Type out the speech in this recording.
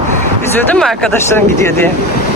Üzüldün mü arkadaşların gidiyor diye?